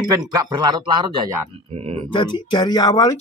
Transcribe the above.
Ben gak berlarut-larut ya, Yan. Jadi dari awal.